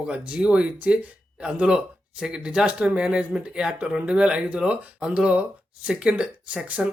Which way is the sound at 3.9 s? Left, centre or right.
Right.